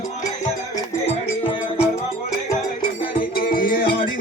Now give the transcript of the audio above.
ஏ ஆடி.